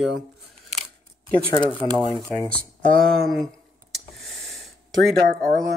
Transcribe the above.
Gets rid of annoying things. 3 Dark Aurla.